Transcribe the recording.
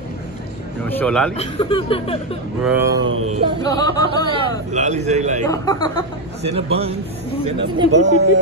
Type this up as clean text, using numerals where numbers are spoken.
You want to show Lali? Bro. Lali's ain't like, Cinnabons, Cinnabons.